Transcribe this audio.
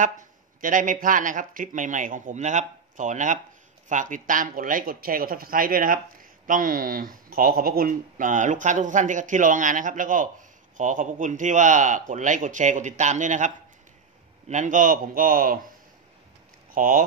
ครับ จะได้ไม่พลาดนะครับ คลิปใหม่ๆของผมนะครับ สอนนะครับ ฝากติดตามกดไลค์กดแชร์กด Subscribe ด้วยนะครับ ต้อง ขอขอบพระคุณลูกค้าทุกท่านที่รองานนะครับ แล้วก็ขอขอบพระคุณที่ว่ากดไลค์กดแชร์กดติดตามด้วยนะครับ นั้นก็ผมก็ ขอ